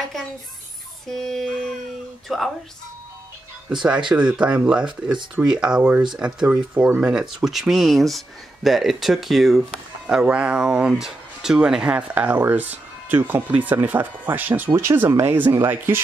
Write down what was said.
I can say 2 hours. So actually the time left is 3 hours and 34 minutes, which means that it took you around 2.5 hours to complete 75 questions, which is amazing. Like, you